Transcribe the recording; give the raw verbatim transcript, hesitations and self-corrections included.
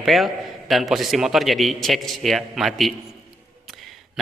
Dan posisi motor jadi cek ya, mati.